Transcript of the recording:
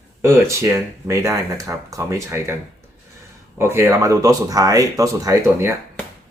เออเชียนไม่ได้นะครับ เขาไม่ใช้กัน โอเค เรามาดูตัวสุดท้าย ตัวสุดท้ายตัวเนี้ย